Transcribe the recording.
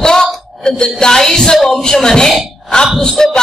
तो दाई वंश माने आप उसको।